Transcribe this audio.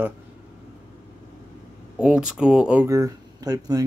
Old school ogre type thing.